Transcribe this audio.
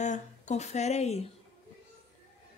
Confere aí.